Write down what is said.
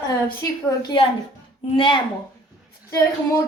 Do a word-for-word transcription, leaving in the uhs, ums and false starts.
Е, всіх океанів. Немо. В Тихому.